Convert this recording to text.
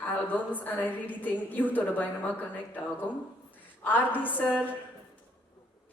Albums, and I really think யூத்தோட பயங்கரமாக connect ஆகும். RT sir.